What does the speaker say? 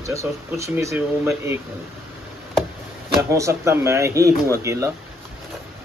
और कुछ में से वो मैं एक हूँ, या हो सकता मैं ही हूँ अकेला।